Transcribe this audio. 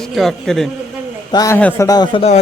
Stock કરી તા હે સડાવ સડાવ.